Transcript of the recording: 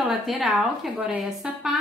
Lateral, que agora é essa parte.